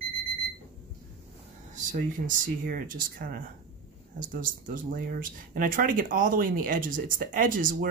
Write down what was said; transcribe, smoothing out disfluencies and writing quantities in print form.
So you can see here it just kind of has those layers. And I try to get all the way in the edges. It's the edges where